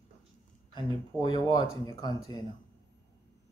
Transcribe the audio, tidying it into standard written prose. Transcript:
And you pour your water in your container.